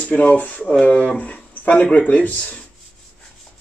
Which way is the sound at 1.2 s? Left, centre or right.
Left.